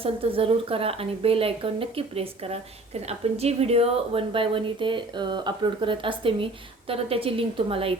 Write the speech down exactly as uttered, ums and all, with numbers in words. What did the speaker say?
असेल तर जरूर करा आणि बेल आयकॉन नक्की प्रेस करा, कारण आपण जे video one by one इथे अपलोड करत असते मी, तर त्याची लिंक तुम्हाला.